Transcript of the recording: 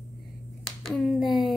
And then